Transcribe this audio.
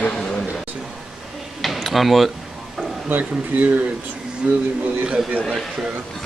On what? My computer, it's really, really heavy electro.